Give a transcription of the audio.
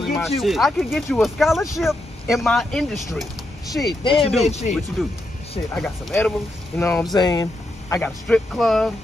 I could get you a scholarship in my industry. Shit, damn that shit. What you do? Shit, I got some edibles. You know what I'm saying? I got a strip club.